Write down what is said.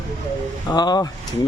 อ๋อถึง